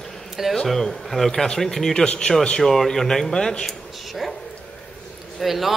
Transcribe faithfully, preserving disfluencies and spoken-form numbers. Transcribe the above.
Hello. So, hello, Catherine. Can you just show us your, your name badge? Sure. Very long.